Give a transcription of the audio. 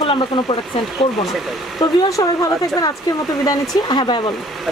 আমরা কোনো product send করবো না। তো ভিউয়ার সবাই ভালো থাকবেন, আজকের মতো বিদায় নিচ্ছি। হ্যাঁ ভাই বলো।